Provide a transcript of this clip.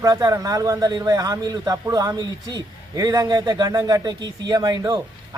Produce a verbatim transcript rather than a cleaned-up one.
ప్రచారం నాలుగు వందల ఇరవై హామీలు తప్పుడు హామీలు ఇచ్చి ఏ విధంగా అయితే గండం గట్టెకి సీఎం అయిండో.